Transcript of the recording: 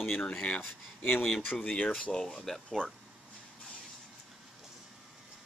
And we improve the airflow of that port.